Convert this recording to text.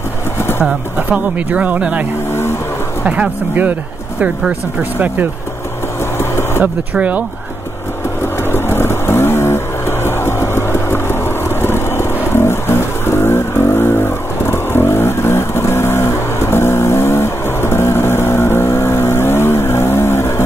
A follow me drone, and I have some good third-person perspective of the trail.